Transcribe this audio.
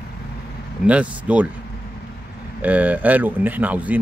الناس دول قالوا ان إحنا عاوزين.